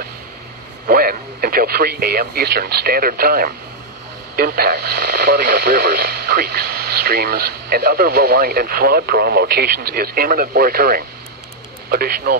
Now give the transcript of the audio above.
When? Until 3 a.m. Eastern Standard Time. Impacts: flooding of rivers, creeks, streams, and other low-lying and flood-prone locations is imminent or occurring. Additional